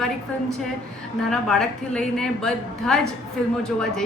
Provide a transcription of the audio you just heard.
પારિવારિક ફિલ્મ છે. નાના બાળકથી લઈને બધા જ ફિલ્મો જોવા જઈ.